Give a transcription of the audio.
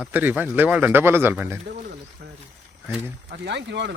तरी पाहिजे लय वाढ, डबलच झालं पाहिजे. डबल झालं. आहे की? आता आणखी वाढून.